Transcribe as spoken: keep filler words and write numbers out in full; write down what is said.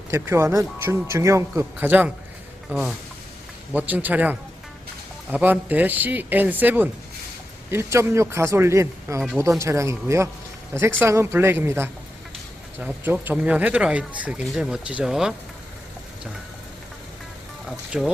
대표하는 준중형급 가장 어, 멋진 차량 아반떼 씨엔세븐 일 점 육 가솔린 어, 모던 차량이고요. 자, 색상은 블랙입니다. 자, 앞쪽 전면 헤드라이트 굉장히 멋지죠. 자, 앞쪽.